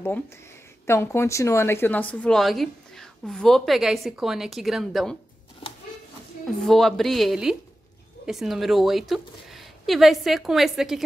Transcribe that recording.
Bom? Então, continuando aqui o nosso vlog, vou pegar esse cone aqui grandão, vou abrir ele, esse número 8, e vai ser com esse daqui que